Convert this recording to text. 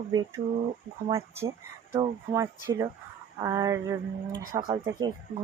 বেটু ঘুমাচ্ছে, তো ঘুমাচ্ছিল। আর সকাল থেকে।